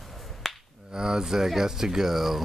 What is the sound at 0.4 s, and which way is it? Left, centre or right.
Finger snapping, centre.